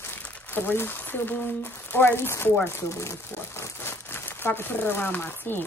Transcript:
3 steel balloons, or at least 4 steel balloons, 4. So I can put it around my tent.